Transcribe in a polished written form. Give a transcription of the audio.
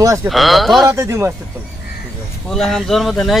আজকে তোর হাতে দিমু আজকে। তোর পোলাহান জন্ম দেন।